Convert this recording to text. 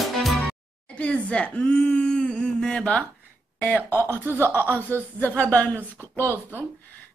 Hepinize merhaba. 30 Ağustos Zafer Bayramınız kutlu olsun.